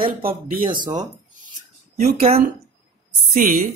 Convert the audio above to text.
Help of DSO, you can see.